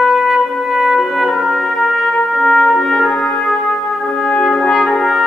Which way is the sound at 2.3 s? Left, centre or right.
Centre.